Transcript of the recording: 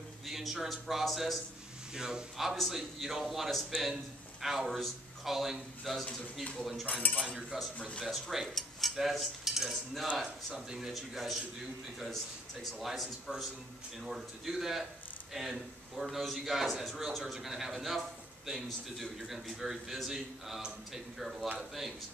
The insurance process, you know, obviously you don't want to spend hours calling dozens of people and trying to find your customer the best rate. That's not something that you guys should do, because it takes a licensed person in order to do that. And Lord knows you guys as realtors are going to have enough things to do. You're going to be very busy taking care of a lot of things.